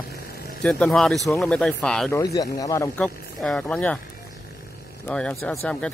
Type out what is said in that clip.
Trên Tân Hoa đi xuống là bên tay phải đối diện ngã ba Đồng Cốc các bác nhá. Rồi em sẽ xem cái.